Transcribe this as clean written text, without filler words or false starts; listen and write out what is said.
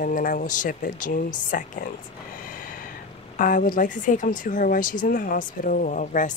And then I will ship it June 2nd. I would like to take them to her while she's in the hospital while.